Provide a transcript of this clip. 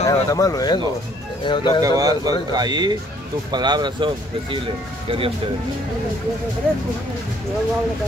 Está malo eso. Lo que va ahí, tus palabras son decirle que Dios te bendiga.